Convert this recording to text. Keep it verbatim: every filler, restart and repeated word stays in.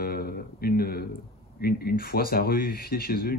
une, une, une foi, ça a revivifié chez eux.